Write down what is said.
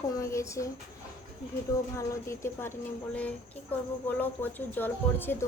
কমে গেছে, ভিডিও ভালো দিতে পারিনি বলে কি করব বলো, প্রচুর জল পড়ছে।